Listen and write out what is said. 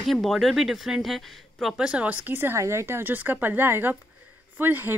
देखिए बॉर्डर भी डिफरेंट है, प्रॉपर सरोस्की से हाईलाइट है और जो इसका पल्ला आएगा फुल।